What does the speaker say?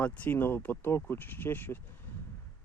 Інформаційного потоку чи ще щось.